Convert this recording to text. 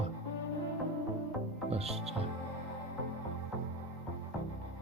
Patrzcie.